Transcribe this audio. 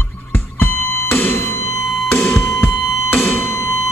(no speech)